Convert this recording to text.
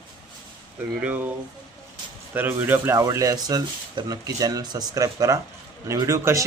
तर व्हिडिओ आपले आवडले असेल तर नक्की चॅनल सबस्क्राईब करा आणि व्हिडिओ कशी.